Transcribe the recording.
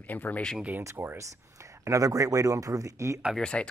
Information gain scores. Another great way to improve the E of your site's